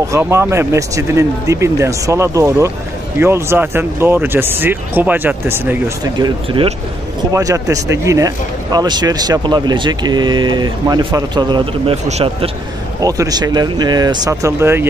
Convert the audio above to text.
Gamame Mescidi'nin dibinden sola doğru yol zaten doğruca sizi Kuba Caddesi'ne götürüyor. Kuba Caddesi de yine alışveriş yapılabilecek manifaturlardır, mefruşattır. O tür şeylerin satıldığı yer.